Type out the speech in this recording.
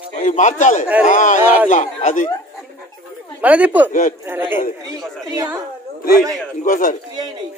మార్చాలి. అట్లా అది మళ్ళీ తిప్పు. గుడ్. 3 ఇంకోసారి.